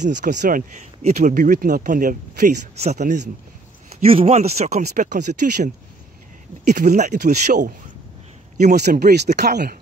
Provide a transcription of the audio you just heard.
Is concerned, it will be written upon their face, Satanism. You'd want a circumspect constitution. It will not, it will show. You must embrace the collar.